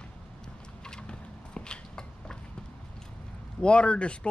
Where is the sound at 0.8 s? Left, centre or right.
Left.